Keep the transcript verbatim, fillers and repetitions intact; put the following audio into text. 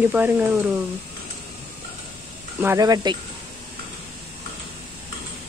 இங்கே பாருங்க, ஒரு மரவட்டை.